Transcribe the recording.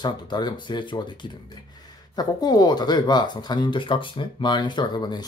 ちゃんと誰でも成長はできるんで。だからここを例えばその他人と比較してね、周りの人が例えば年